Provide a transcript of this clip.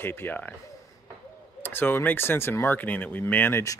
KPI. So it makes sense in marketing that we manage